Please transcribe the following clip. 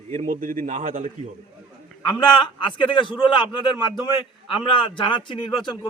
এর মধ্যে যদি না হয় তাহলে কি হবে? আমরা আজকে থেকে শুরু হলো, আপনাদের মাধ্যমে আমরা জানাচ্ছি নির্বাচন।